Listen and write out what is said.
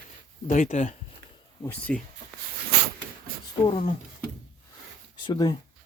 Дайте ось ці в сторону сюди.